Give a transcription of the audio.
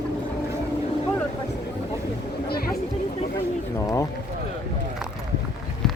Kolor właśnie. Ale właśnie ten jest najfajniejszy. No.